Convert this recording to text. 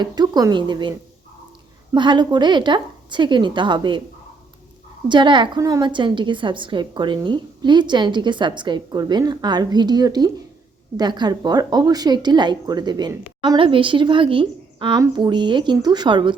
একটু কমিয়ে দেবেন। ভালো করে এটা ছেঁকে নিতে হবে। যারা এখনও আমার চ্যানেলটিকে সাবস্ক্রাইব করেননি, প্লিজ চ্যানেলটিকে সাবস্ক্রাইব করবেন আর ভিডিওটি দেখার পর অবশ্যই একটি লাইক করে দেবেন। আমরা বেশিরভাগই আম পুড়িয়ে কিন্তু শরবত।